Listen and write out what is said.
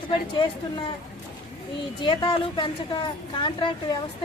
కష్టపడి చేస్తున్న ఈ జీతాలు పెంచక కాంట్రాక్ట్ వ్యవస్థ.